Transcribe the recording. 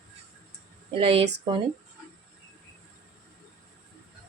ఇలా వేసుకొని.